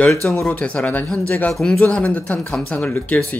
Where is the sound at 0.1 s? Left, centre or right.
Centre.